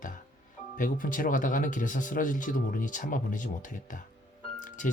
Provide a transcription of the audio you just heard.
배고픈 채로 가다가는 길에서 쓰러질지도 모르니 차마 보내지 못하겠다.